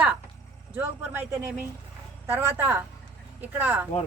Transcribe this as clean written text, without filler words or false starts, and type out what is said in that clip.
జోగిపురం అయితేనేమి, తర్వాత ఇక్కడ.